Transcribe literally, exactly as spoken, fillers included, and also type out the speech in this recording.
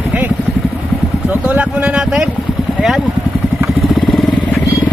Okay. So tulak muna natin. Ayan.